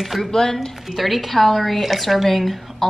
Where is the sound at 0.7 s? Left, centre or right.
Centre.